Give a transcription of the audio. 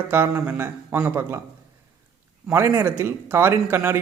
காரணம் என்ன? வாங்க பார்க்கலாம். மழை நேரத்தில் காரின் கண்ணாடி.